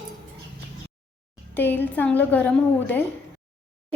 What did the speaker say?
तेल चांगलं गरम होऊ दे.